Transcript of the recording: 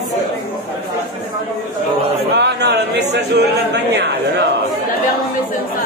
Oh no, l'ho messa sul bagnato, no. L'abbiamo messa in.